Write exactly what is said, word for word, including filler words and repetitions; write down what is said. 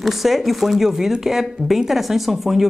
C e o fone de ouvido, que é bem interessante, são fones de